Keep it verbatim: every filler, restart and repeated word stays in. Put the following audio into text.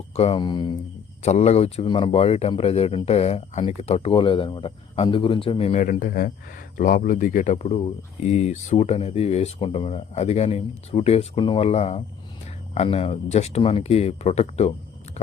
ఒక చల్లగా వచ్చి మన బాడీ టెంపరేచర్ ఏంటంటే అన్నికి తట్టుకోలేదనమాట. అందు గురించి మేము ఏంటంటే లోపల దిగేటప్పుడు ఈ సూట్ అనేది వేసుకుంటాం. అది కానీ సూట్ వేసుకున్న వల్ల అన్న జస్ట్ మనకి ప్రొటెక్ట్.